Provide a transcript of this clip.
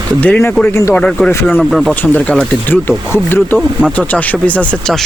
তো দেরি না করে কিন্তু অর্ডার করে ফেলুন আপনার পছন্দের কালারটি দ্রুত, খুব দ্রুত। মাত্র 400 পিস আছে, 400।